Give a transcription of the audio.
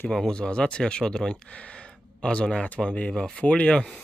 Ki van húzva az acélsodrony, azon át van véve a fólia.